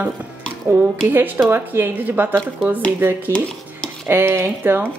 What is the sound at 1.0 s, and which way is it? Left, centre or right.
Speech, right.